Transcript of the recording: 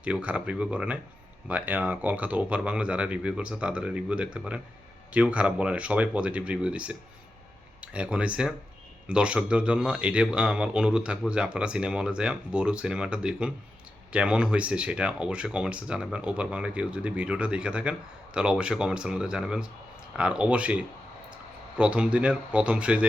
কেউ খারাপ রিভিউ করে নাই। বা কলকাতা ওপার বাংলা যারা রিভিউ করছে তাদের রিভিউ দেখতে পারেন, কেউ খারাপ বলে না, সবাই পজিটিভ রিভিউ দিছে। এখন হয়েছে দর্শকদের জন্য এটাই আমার অনুরোধ থাকবো যে আপনারা সিনেমা হলে যায় বহুরূপ সিনেমাটা দেখুন, কেমন হয়েছে সেটা অবশ্যই কমেন্টসে জানাবেন। ওপার বাংলায় কেউ যদি ভিডিওটা দেখে থাকেন তাহলে অবশ্যই কমেন্টসের মধ্যে জানাবেন। আর অবশ্যই প্রথম দিনের প্রথম শোয়ে।